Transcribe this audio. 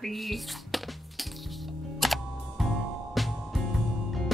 Be.